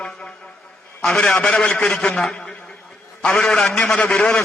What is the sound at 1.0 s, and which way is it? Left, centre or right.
Speech, centre.